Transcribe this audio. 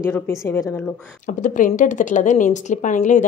റുപ്പീസേ വരുന്നുള്ളൂ. അപ്പോൾ ഇത് പ്രിന്റ് എടുത്തിട്ടുള്ളത് നെയിം സ്ലിപ്പ് ആണെങ്കിലും.